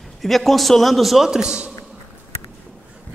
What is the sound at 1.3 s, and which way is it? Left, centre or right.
Speech, centre.